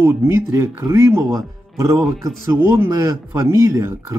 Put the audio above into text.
У Дмитрия Крымова провокационная фамилия.